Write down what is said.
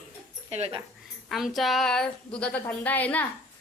हे बघा, आमचा दुधाचा धंदा आहे ना.